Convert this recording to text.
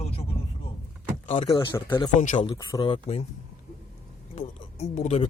Çok uzun süre oldu. Arkadaşlar, telefon çaldı, kusura bakmayın. Burada bir